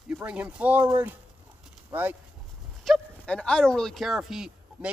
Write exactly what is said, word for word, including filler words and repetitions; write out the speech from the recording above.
You bring him forward, right? And I don't really care if he makes